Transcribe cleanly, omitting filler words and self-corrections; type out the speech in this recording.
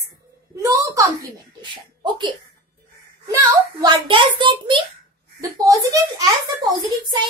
No complementation. Okay. Now, what does that mean? The positive, as the positive sign